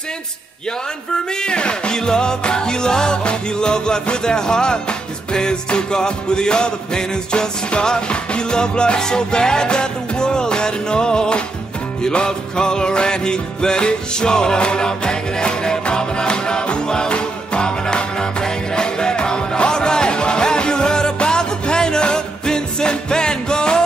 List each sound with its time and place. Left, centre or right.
1.4 s music: left